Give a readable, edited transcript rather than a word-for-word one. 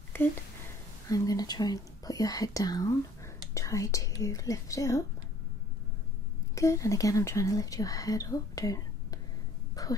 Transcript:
Good. I'm going to try and put your head down. Try to lift it up. Good. And again, I'm trying to lift your head up. Don't push.